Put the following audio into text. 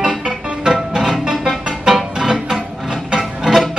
(no speech)